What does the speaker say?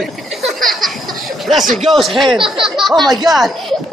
That's a ghost hand. Oh my God.